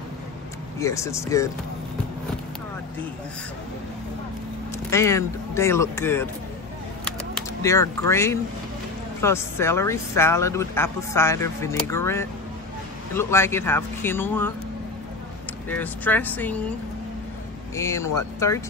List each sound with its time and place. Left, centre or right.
0.7 s speech: centre
4.9 s speech: centre
7.6 s speech: centre
15.7 s speech: centre
17.7 s speech: centre